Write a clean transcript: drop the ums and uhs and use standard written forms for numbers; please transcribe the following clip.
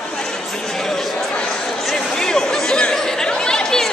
I don't like you.